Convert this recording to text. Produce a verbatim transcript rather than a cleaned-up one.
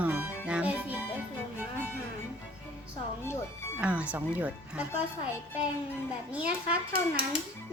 น้ ใส่สีผสมอาหารสองหยด ำอ่าสองหยดค่ะ แล้วก็ใส่แป้งแบบนี้นะคะ เท่านั้น